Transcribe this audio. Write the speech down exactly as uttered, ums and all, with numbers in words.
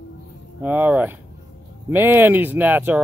All right. Man, these gnats are